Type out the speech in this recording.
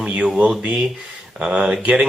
You will be getting.